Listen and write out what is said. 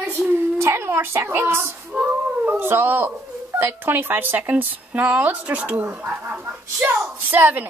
10 more seconds. So, like 25 seconds. No, let's just do 7.